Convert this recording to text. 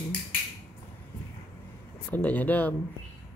Pandai hadam.